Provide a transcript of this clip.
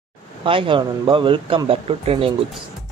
Hi hello நண்பா, welcome back to trending goods.